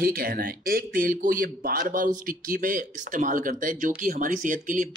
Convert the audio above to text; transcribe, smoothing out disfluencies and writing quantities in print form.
ही कहना है। एक तेल को ये बार बार उस टिक्की में इस्तेमाल करता है जो कि हमारी सेहत के लिए।